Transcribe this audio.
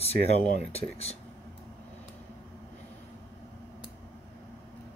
See how long it takes.